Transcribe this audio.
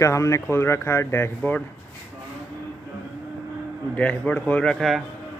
हमने खोल रखा है डैशबोर्ड खोल रखा है।